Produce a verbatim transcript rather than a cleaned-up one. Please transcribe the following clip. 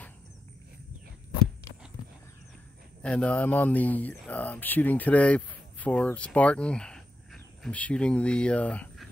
And uh, I'm on the uh, shooting today for Spartan. I'm shooting the uh,